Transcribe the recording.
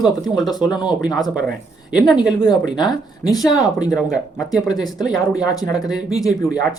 பத்தி உங்கள்கிட்ட சொல்லணும் அப்படின்னு ஆசைப்படுறேன். என்ன நிகழ்வு அப்படின்னா, நிஷா அப்படிங்கிறவங்க மத்திய பிரதேசத்துல யாருடைய ஆட்சி நடக்குது? பிஜேபியுடைய ஆட்சி.